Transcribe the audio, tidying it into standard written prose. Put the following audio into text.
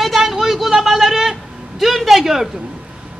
Eden uygulamaları dün de gördüm.